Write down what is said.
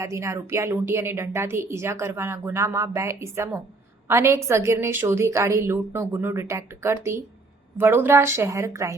ફરિયાદીના રૂપિયા લૂંટી અને દંડાથી ઈજા કરવાના ગુનામાં બે ઈસમો અને એક સગીરને શોધી કાઢી લૂંટનો ગુનો ડિટેક્ટ કરતી વડોદરા શહેર ક્રાઇમ.